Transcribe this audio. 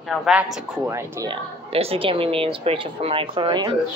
Now that's a cool idea. This is giving me inspiration for my aquarium.